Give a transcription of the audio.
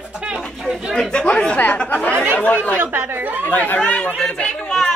What is that? That makes me feel better. Like, I really want rid of it.